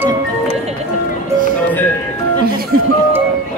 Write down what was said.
That was it.